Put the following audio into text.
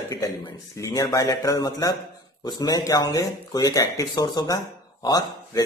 Circuit elements. Linear bilateral मतलब उसमें क्या होंगे, कोई एक एक्टिव सोर्स होगा और